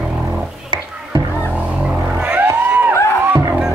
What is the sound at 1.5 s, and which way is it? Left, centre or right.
Vehicle, centre.